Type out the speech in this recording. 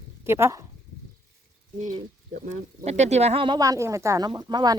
เก็บเอา นี่เกือบมา มันเป็นที่ว่าเฮาเอามาหว่านเองนะจ้าเนาะมาหว่าน